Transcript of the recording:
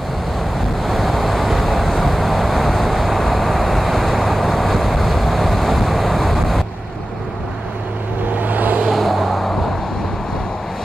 (no speech)